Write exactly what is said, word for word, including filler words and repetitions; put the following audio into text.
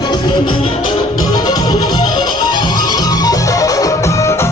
(no speech)